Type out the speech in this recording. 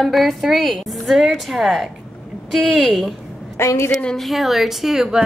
Number 3, Zyrtec D. I need an inhaler too, but